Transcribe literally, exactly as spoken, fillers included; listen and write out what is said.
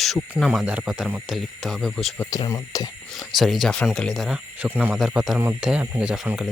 শুকনা মাদার পাতার মধ্যে লিখতে হবে ভোজপত্রের মধ্যে, সরি জাফরান কালি দ্বারা। শুকনা মাদার পাতার মধ্যে আপনাকে জাফরান কালি।